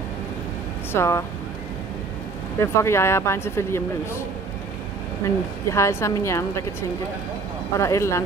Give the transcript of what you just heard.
Så hvem fuck er jeg? Jeg er bare en tilfældig hjemløs. Men jeg har altså min hjerne, der kan tænke. Og der er et eller andet.